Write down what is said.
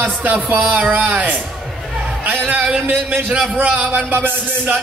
Rastafari. I and I will make mention of Rob and Babylon that.